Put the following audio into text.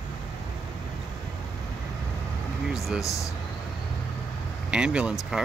Here's this ambulance car.